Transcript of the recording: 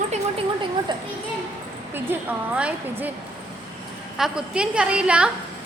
ഇങ്ങോട്ട് ഇങ്ങോട്ട് ഇങ്ങോട്ട് ഇങ്ങോട്ട്. പിജിൻ. ആയ് പിജിൻ. ആ കുത്തി എനിക്കറിയില്ല.